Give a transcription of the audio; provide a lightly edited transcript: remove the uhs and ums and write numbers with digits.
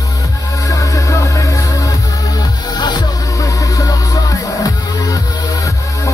Sounds of Graphics. Myself and Griffiths alongside.